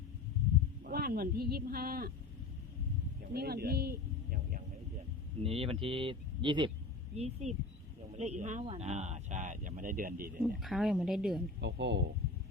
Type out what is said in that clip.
ว่านวันที่25 นี่วันที่ ยังไม่ได้เดือน นี้วันที่20 20เหลืออีก5 วัน ใช่ ยังไม่ได้เดือนดีเลยเนี่ย ข้าวยังไม่ได้เดือน โอ้โห